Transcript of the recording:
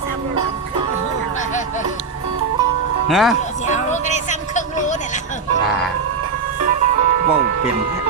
ฮะ โลก็ได้ซ้ำครึ่งโลเนี่ยล่ะ ว่า เว้าเป็นแท้